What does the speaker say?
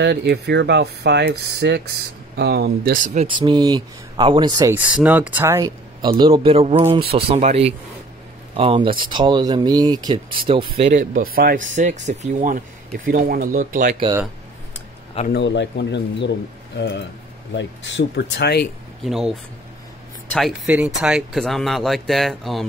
If you're about 5'6", this fits me, I wouldn't say snug tight, a little bit of room so somebody that's taller than me could still fit it. But 5'6", if you don't want to look like a, I don't know, like one of them little like super tight, you know, tight fitting type, because I'm not like that.